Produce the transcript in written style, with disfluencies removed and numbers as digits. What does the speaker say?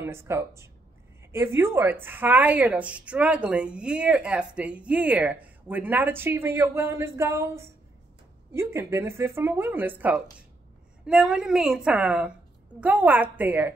Wellness coach. If you are tired of struggling year after year with not achieving your wellness goals, you can benefit from a wellness coach. Now, in the meantime, go out there.